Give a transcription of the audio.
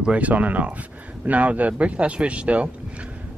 Brakes on and off. Now the brake light switch though,